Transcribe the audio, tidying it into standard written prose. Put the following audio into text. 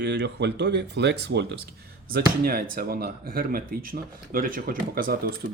4-вольтові флекс-вольтовські. Зачиняється вона герметично. До речі, хочу показати ось тут.